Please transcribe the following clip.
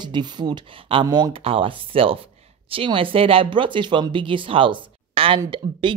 The food among ourselves. Chinwe said, I brought it from Biggie's house. And Big.